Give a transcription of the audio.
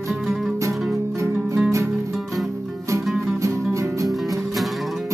(no speech)